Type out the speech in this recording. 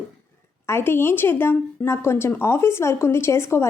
అయితే ఏం చేద్దాం? నాకు కొంచెం ఆఫీస్ వర్క్ ఉంది, చేసుకోవాలి.